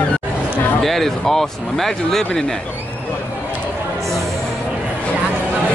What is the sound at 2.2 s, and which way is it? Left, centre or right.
Speech, centre.